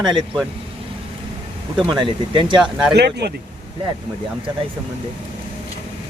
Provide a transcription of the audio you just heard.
म्हणालेत, पण कुठं म्हणाले ते? त्यांच्या नारायणगावच्या फ्लॅटमध्ये. फ्लॅटमध्ये. आमचा काही संबंध आहे?